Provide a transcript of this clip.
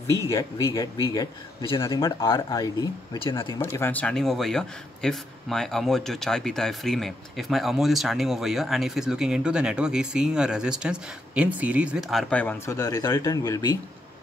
We get, which is nothing but RID, which is nothing but, if I'm standing over here, if my Amod jo chai pita hai free mein, if my Amod is standing over here and if he's looking into the network, he's seeing a resistance in series with R pi 1. So the resultant will be